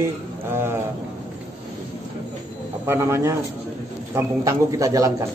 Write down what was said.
Kampung Tangguh kita jalankan.